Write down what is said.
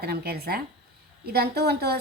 ನಮ್ಮ ಕೆಲಸ. ಇದಂತೂ ಒಂದು.